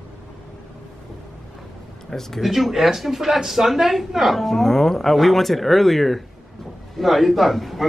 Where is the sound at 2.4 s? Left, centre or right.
Centre.